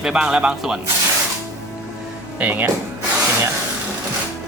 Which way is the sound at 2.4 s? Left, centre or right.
Right.